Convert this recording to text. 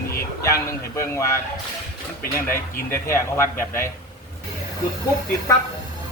อีกอย่างหนึ่งให้เบิ่งว่า มันเป็นยังไงจีนแท้ๆเขาวัดแบบใด จุดปุ๊บติดปั๊บ